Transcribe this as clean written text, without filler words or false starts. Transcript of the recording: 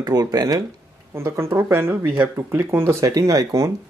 Control panel. On the control panel, we have to click on the setting icon.